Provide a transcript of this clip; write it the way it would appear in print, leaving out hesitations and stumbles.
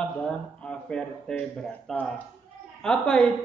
dan avertebrata. Apa itu?